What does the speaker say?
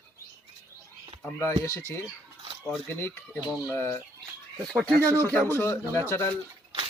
আমরা এসেছি অর্গানিক এবং সঠিক জানো। 100% ন্যাচারাল।